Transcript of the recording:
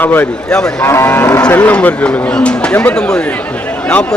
வியாபாரி. வியாபாரி. Cell number சொல்லுங்க. 89 40.